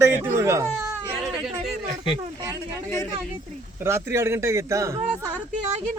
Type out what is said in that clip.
ಆಗೈತಿ ಇವಾಗ? ರಾತ್ರಿ 2 ಗಂಟೆ ಆಗೈತಾ? ಸಾರಥಿಯಾಗಿ.